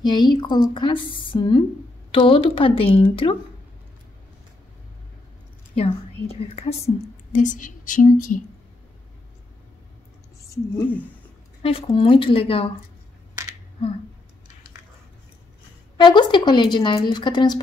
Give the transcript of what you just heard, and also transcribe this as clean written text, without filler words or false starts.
E aí, colocar assim, todo pra dentro. E ó, ele vai ficar assim, desse jeitinho aqui. Sim. Ai, ficou muito legal. Ó. Ah, eu gostei com a linha de nylon, ele fica transparente.